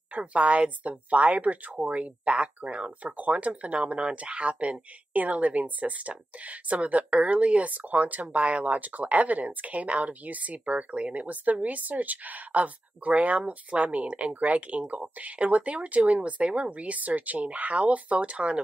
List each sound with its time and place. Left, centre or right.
0.1 s a woman's voice: right